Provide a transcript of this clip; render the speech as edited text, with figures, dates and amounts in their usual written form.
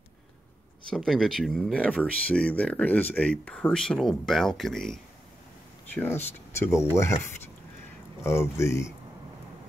Something that you never see, there is a personal balcony just to the left of the